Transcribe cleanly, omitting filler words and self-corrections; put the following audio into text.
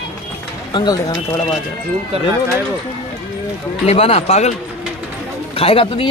Uncle दिखाना थोड़ा बात है। जूम कर रहा है वो। ले बाना पागल खाएगा तो नहीं।